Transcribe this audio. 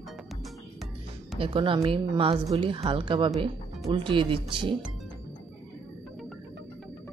এখন আমি মাছগুলি হালকাভাবে উল্টিয়ে দিচ্ছি।